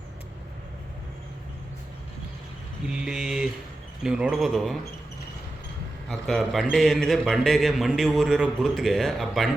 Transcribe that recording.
ಇಲ್ಲಿ ನೀವು ನೋಡ್ಬೋದು, ಆ ಬಂಡೆ ಏನಿದೆ, ಬಂಡೆಗೆ ಮಂಡಿ ಊರಿರೋ ಗುರುತಿಗೆ ಆ ಬಂಡೆ.